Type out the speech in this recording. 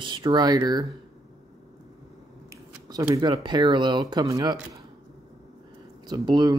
Strider. Looks like we've got a parallel coming up. It's a blue